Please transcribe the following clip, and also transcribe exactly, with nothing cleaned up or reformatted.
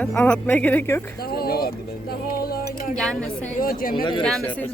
Anlatmaya gerek yok. Daha o, daha olaylar. Gelmeseydi. Yo, Cemre de Gelmeseydi.